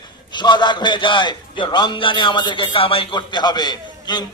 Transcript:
সজাগ হয়ে যায় যে রমজানে আমাদেরকে কামাই করতে হবে। কিন্তু।